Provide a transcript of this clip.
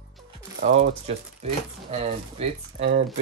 Oh, it's just bits and bits and bits.